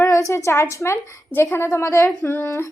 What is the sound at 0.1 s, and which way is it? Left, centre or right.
A woman's voice, left.